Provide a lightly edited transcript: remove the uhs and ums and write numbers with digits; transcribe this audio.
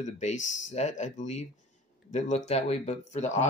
The base set, I believe, that looked that way, but for the